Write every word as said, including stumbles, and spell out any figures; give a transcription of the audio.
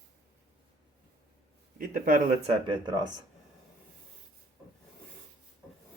І тепер лице п'ять раз.